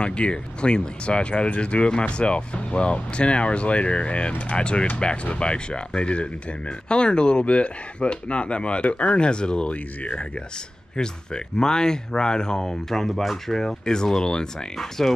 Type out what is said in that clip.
Gear cleanly. So I try to just do it myself. Well, 10 hours later, and I took it back to the bike shop. They did it in 10 minutes. I learned a little bit, but not that much. So Ern has it a little easier, I guess. Here's the thing. My ride home from the bike trail is a little insane. So